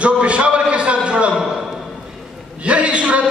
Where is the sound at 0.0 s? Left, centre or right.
Right.